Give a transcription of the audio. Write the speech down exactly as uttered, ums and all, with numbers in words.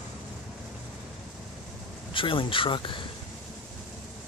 Trailing truck.